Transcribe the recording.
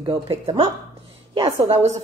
Go pick them up. Yeah, so that was the